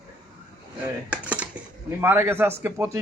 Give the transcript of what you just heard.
উনি মারা গেছে আজকে 25।